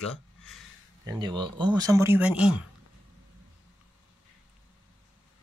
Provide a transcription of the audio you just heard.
Then they will, oh, somebody went in.